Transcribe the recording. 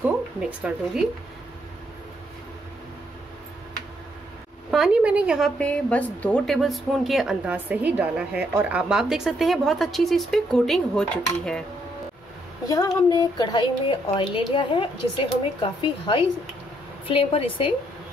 को मिक्स कर दूंगी। पानी मैंने यहाँ पे बस 2 टेबलस्पून के अंदाज से ही डाला है और अब आप देख सकते हैं बहुत अच्छी सी इस पे कोटिंग हो चुकी है। यहाँ हमने कढ़ाई में ऑयल ले लिया है, जिसे हमें काफ़ी हाई फ्लेम पर इसे